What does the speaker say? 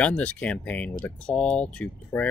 Begun this campaign with a call to prayer.